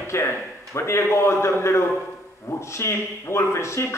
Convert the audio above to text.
Can. But there goes them little sheep, wolf in sheep.